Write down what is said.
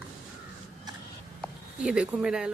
ये देखो मेरा।